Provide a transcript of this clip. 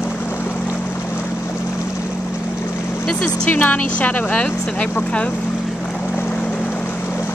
This is 290 Shadow Oaks in April Cove.